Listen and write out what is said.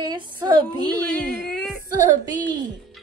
Sabi. Sabi.